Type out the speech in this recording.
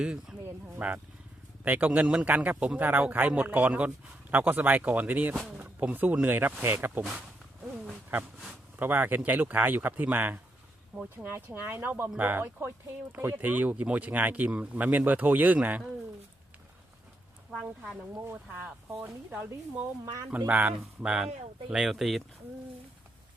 មានហើយ บาท แต่ก็เงินเหมือนกันครับผมถ้าเราขายหมดก่อนก็เราก็สบายก่อนทีนี้ผมสู้เหนื่อยรับแขกครับผม ครับ เพราะว่าเห็นใจลูกค้าอยู่ครับที่มา មួយឆ្ងាយឆ្ងាយនៅបើមិនលក់ឲ្យខូចធីវ โคยทิวกิโมชงายกิมมันเมียนเบอร์โทรยึงนะ វ៉ាងថានឹងម៉ូថាផនេះដល់នេះម៉ូម៉ាន มันบานบานเลวตีด អឺ។